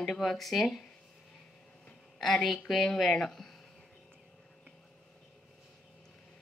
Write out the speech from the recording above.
ബോക്സിൽ അറിയിക്കുകയും വേണം.